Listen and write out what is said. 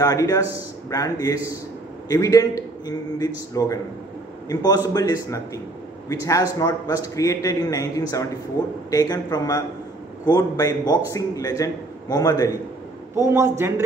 Adidas brand is evident in its slogan, "Impossible is nothing," which has not was created in 1974, taken from a quote by boxing legend Muhammad Ali. Puma's